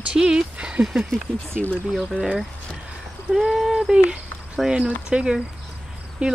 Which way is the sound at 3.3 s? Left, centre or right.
Centre.